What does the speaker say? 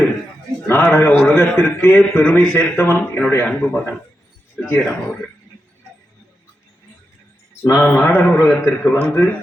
நாடக உலகத்திற்கே பெருமை சேர்த்தவன் என்னுடைய அன்பு மகன் விஜயராம் அவர்கள். நான் நாடக உலகத்திற்கு வந்து